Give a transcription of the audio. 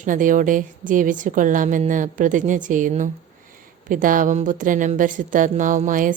തീക്ഷ്ണതയോടെ ജീവിച്ചു കൊള്ളാമെന്ന് പ്രതിജ്ഞ ചെയ്യുന്നു. പിതാവും പുത്രനും പരിശുദ്ധാത്മാവുമായ.